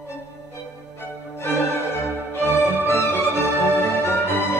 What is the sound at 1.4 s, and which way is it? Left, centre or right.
Music, left.